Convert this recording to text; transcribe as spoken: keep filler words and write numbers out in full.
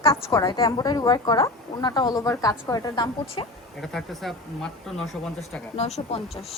কাজ করা, এটা এমব্রয়ডারি ওয়ার্ক করা, ওড়নাটা অল ওভার কাজ করা। এটার দাম পড়ছে? এটা থাকতেছে মাত্র নশো পঞ্চাশ টাকা। নয়শো পঞ্চাশ।